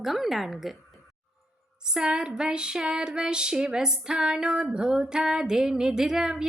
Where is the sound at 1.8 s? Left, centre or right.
Centre.